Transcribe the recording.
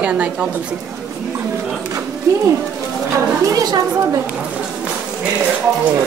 Keyin oldim sizga. Keling. Keling, Shahzoda.